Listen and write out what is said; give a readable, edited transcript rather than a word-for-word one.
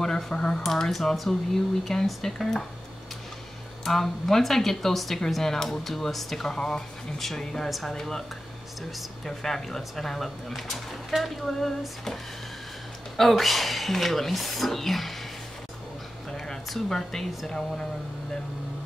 Order for her horizontal view weekend sticker. Once I get those stickers in, I will do a sticker haul and show you guys how they look. They're fabulous and I love them. Fabulous. Okay, let me see. Cool. But I got two birthdays that I want to remember.